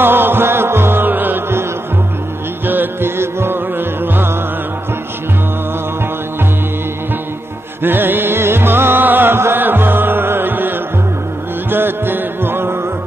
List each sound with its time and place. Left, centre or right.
0.0 s music: right
7.8 s music: right
11.7 s music: right